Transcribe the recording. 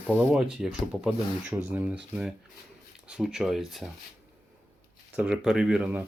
Поливати, якщо попаде, нічого з ним не случається. Це вже перевірено.